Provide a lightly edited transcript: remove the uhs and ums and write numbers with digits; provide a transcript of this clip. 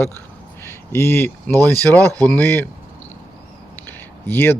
Так. І на лансерах вони є.